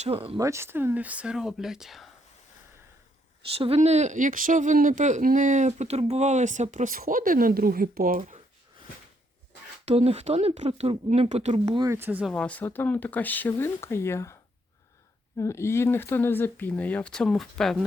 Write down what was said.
Що, бачите, вони все роблять. Якщо ви не потурбувалися про сходи на другий поверх, то ніхто не потурбується за вас. А там така щілинка є. Її ніхто не запіне, я в цьому впевнена.